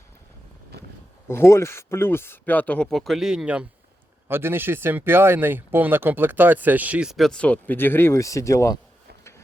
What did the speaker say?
Гольф Плюс п'ятого покоління. 1,6 MPI, повна комплектація, 6500, підігріви, всі діла.